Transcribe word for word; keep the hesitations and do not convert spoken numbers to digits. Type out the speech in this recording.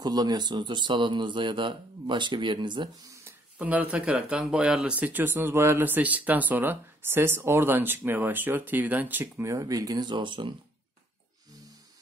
Kullanıyorsunuzdur salonunuzda ya da başka bir yerinizde. Bunları takaraktan bu ayarları seçiyorsunuz. Bu ayarları seçtikten sonra ses oradan çıkmaya başlıyor. T V'den çıkmıyor. Bilginiz olsun.